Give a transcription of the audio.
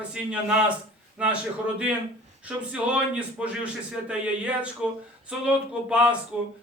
Спасіння нас, наших родин, щоб сьогодні, споживши святе яєчко, солодку паску,